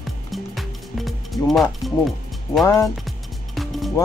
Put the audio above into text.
You move 1.